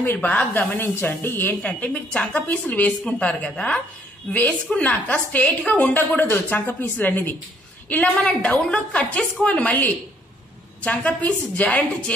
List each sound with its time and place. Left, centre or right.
0.0 s a woman's voice: left